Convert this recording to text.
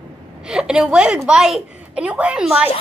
And you're wearing my.